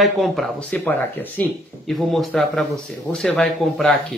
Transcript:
Vai comprar, vou separar aqui assim e vou mostrar para você. Você vai comprar aqui.